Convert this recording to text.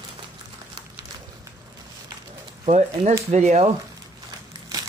But in this video,